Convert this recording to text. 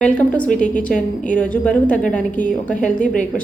Welcome to Sweety Kitchen. ఈరోజు బరువు తగ్గడానికి ఒక హెల్తీ బ్రేక్ఫాస్ట్.